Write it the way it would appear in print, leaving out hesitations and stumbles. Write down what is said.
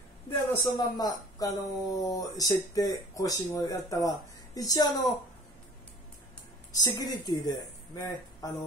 で、そのまんま、設定、更新をやったら、一応セキュリティでね、